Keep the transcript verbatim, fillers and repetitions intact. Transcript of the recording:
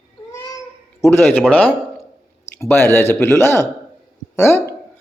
कुठं जायचं बाळा? बाहेर जायचं पिल्लूला? हां.